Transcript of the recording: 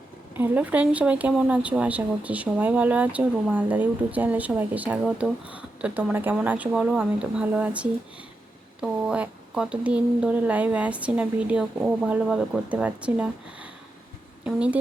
Hello friend, সবাই কেমন আছো? আশা করছি সবাই ভালো আছো। রুমা হালদার ইউটিউব চ্যানেলে সবাইকে স্বাগত। তো তোমরা কেমন আছো বলো? আমি তো ভালো আছি। তো কতদিন ধরে লাইভে আসছি না, ভিডিও ও ভালোভাবে করতে পারছি না। এমনিতে।